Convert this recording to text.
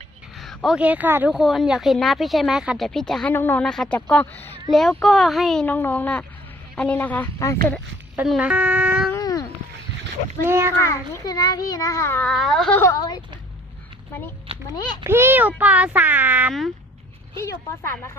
โอเคค่ะ ทุกคนอยากเห็นหน้าพี่ใช่ไหมคะเดี๋ยวพี่จะให้น้องๆนะคะ จับกล้องแล้วก็ให้น้องๆนะ อันนี้นะคะอ่ะแป๊บนึงนะ เนี่ยค่ะ นี่คือหน้าพี่นะคะโอ้ย มานี่มานี่ พี่อยู่ป.3 พี่อยู่ป.3นะคะ